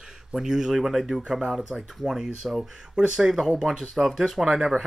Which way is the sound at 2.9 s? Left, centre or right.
Right.